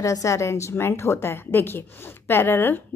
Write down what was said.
तरह से अरेंजमेंट होता है। देखिए पैरेलल।